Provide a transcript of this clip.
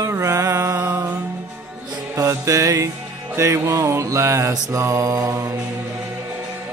Around, but they won't last long.